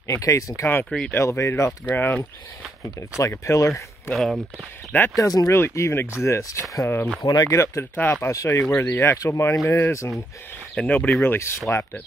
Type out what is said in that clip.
Encased in concrete, elevated off the ground. It's like a pillar. That doesn't really even exist. When I get up to the top, I'll show you where the actual monument is, and nobody really slapped it.